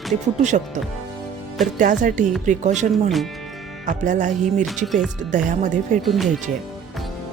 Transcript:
ते फुटू शकतं. तर त्यासाठी प्रिकॉशन म्हणून आपल्याला ही मिरची पेस्ट दह्यामध्ये फेटून घ्यायची आहे.